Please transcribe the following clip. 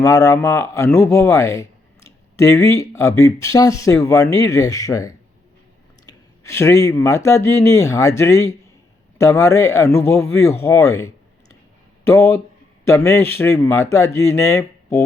તમારામાં અનુભવાય તેવી અભિપ્સા સેવવાની રહેશે. શ્રી માતાજીની હાજરી તમારે અનુભવવી હોય તો તમે શ્રી માતાજીને.